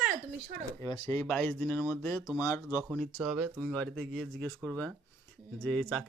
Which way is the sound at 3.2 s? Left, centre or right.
Centre.